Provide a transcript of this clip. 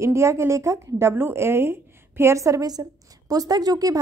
India के लेखक WA fair service. पुस्तक जो कि।